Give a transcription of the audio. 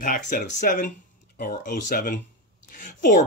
Pack set of 7, or 07. 4